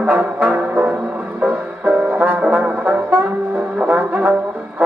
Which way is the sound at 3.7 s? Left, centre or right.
Right.